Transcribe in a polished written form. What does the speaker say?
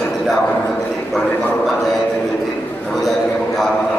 ആഭിമുഖ്യത്തിൽ പള്ളിപ്പുറം പഞ്ചായത്തിൽ വെച്ച് ഔപചാരിക ഉദ്ഘാടനം.